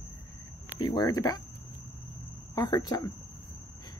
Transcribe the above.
Beware the bat. I heard something.